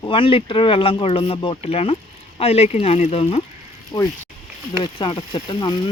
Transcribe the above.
1 litre വെള്ളം കൊള്ളുന്ന ബോട്ടിലാണ്. അതിലേക്ക് ഞാനിതൊന്ന് ഒഴിച്ച് ഇത് വെച്ച് അടച്ചിട്ട്.